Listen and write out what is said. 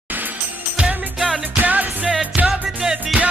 प्रेमिका ने प्यार से जो भी दे दिया।